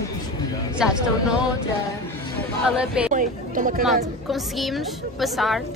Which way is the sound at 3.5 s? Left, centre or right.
Right.